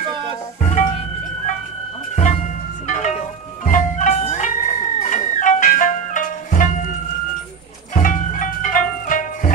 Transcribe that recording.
すごいよ。